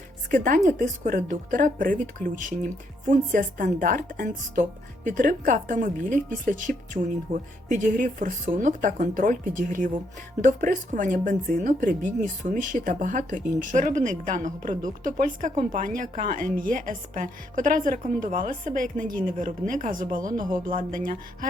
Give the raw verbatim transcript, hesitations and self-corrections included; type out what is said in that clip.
Скидання тиску редуктора при відключенні, функція Start and Stop, підтримка автомобілів після чіп-тюнінгу, підігрів форсунок та контроль підігріву, довприскування бензину при бідній суміші та багато іншого. Виробник даного продукту – польська компанія К М Е С П, котра зарекомендувала себе як надійний виробник газобалонного обладнання.